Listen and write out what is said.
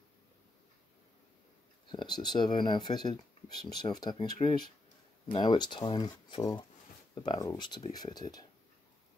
So that's the servo now fitted with some self-tapping screws. Now it's time for the barrels to be fitted.